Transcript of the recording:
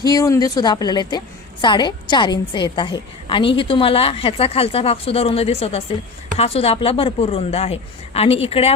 ही रुंदीसुद्धा आपल्याला इथे 4.5 इंच येत आहे. आणि ही तुम्हाला ह्याचा खालचा भागसुद्धा रुंद दिसत असेल, हा सुद्धा आपला भरपूर रुंद आहे. आणि इकडे.